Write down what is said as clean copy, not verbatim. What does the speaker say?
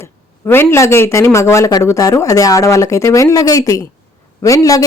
When లగైత్ అని మగవాళ్ళకి అడుగుతారు. అదే ఆడవాళ్ళకైతే వెన్ లగైతి, వెన్.